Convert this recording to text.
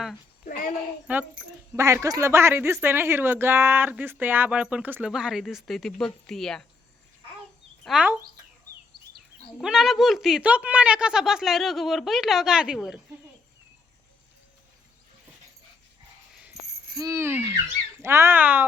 बाहेर कसलं भारी दिसतंय ना, हिरवगार दिसतंय, आबाळ पण कसलं भारी दिसतंय. ती बघती या. आव, कुणाला बोलती? तो मान्या कसा बसलाय रगवर, बघितलं गादीवर. आव.